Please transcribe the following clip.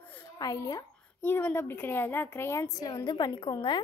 ஆயிலியாக. இது வந்து அப்படி கிடையாது, க்ரையான்ஸில் வந்து பண்ணிக்கோங்க.